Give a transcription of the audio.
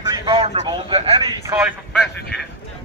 Vulnerable to any type of messages.